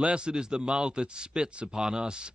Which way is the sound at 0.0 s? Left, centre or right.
Right.